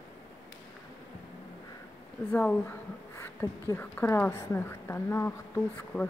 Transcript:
Зал в таких красных тонах, тусклых.